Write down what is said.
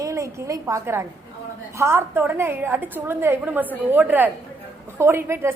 மேலே கீழே பார்க்குறாங்க. பார்த்த உடனே அடிச்சு விழுந்து இப்னு மசூத் ஓடுறார். ஓடி போய் ட்ரெஸ்.